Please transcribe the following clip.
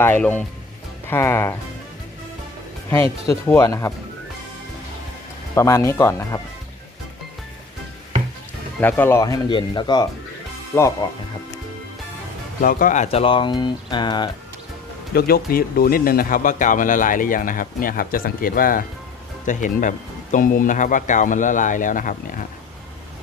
ายลง ผ้า ให้ทั่วๆนะครับ ประมาณนี้ก่อนนะครับ แล้วก็รอให้มันเย็นแล้วก็ ลอกออกนะครับ เราก็อาจจะลอง ยกดูนิดนึงนะครับ ว่ากาวมันละลายหรือยังนะครับ เนี่ยครับจะสังเกตว่า จะเห็นแบบตรงมุมนะครับ ว่ากาวมันละลายแล้วนะครับเนี่ยฮะ